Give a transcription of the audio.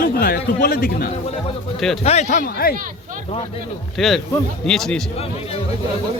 না, একটু বলে দিক না। ঠিক আছে। এই থাম, এই। ঠিক আছে, নিয়েছি নিয়েছি।